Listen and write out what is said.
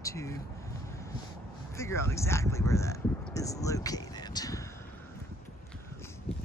To figure out exactly where that is located.